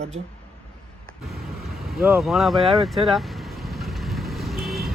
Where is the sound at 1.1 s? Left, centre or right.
Centre.